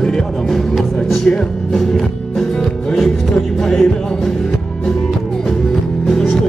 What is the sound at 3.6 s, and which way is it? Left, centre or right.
Music, centre.